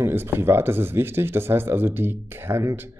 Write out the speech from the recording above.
Ist privat, das ist wichtig. Das heißt also, die kann